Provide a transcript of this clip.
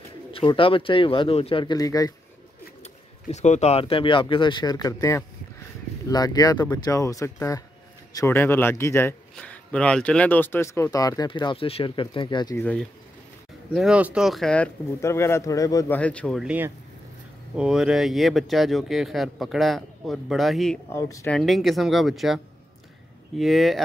छोटा बच्चा ही हुआ 2-4 कली का ही। इसको उतारते हैं, अभी आपके साथ शेयर करते हैं। लग गया तो बच्चा हो सकता है, छोड़ें तो लग ही जाए। बहरहाल चलें दोस्तों, इसको उतारते हैं, फिर आपसे शेयर करते हैं क्या चीज़ है ये। ले दोस्तों, खैर कबूतर वगैरह थोड़े बहुत बाहर छोड़ लिए हैं और ये बच्चा जो कि खैर पकड़ा है और बड़ा ही आउटस्टैंडिंग किस्म का बच्चा ये।